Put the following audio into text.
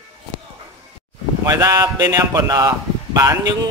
Ngoài ra bên em còn bán những